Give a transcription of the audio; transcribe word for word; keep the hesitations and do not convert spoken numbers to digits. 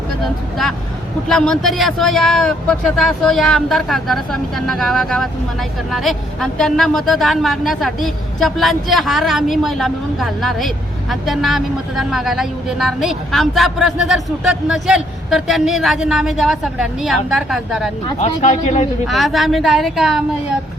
जण सुद्धा कुठला मंत्री असो या पक्षाचा असो या आमदार खासदार असो, आम्ही त्यांना गावागावातून मनाई करणार आहे आणि त्यांना मतदान मागण्यासाठी चपलांचे हार आम्ही महिला मिळून घालणार आहेत आणि त्यांना आम्ही मतदान मागायला येऊ देणार नाही. आमचा प्रश्न जर सुटत नसेल तर त्यांनी राजीनामे द्यावा सगळ्यांनी, आमदार खासदारांनी. आज काय केलंय तुम्ही? आज आम्ही डायरेक्ट.